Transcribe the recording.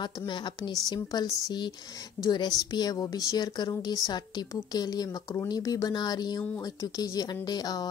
मैं अपनी सिंपल सी जो रेसिपी है वो भी शेयर करूँगी। साथ टीपू के लिए मकरूनी भी बना रही हूँ, क्योंकि ये अंडे और।